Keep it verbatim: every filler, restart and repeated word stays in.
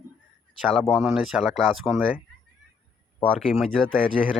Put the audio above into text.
చాలా బాగుందండి, చాలా క్లాస్గా ఉంది. పార్క్ ఈ మధ్యలో తయారు చేశారు.